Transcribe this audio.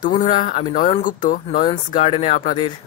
তো বন্ধুরা, আমি নয়ন গুপ্ত, নয়নস গার্ডেনে আপনাদের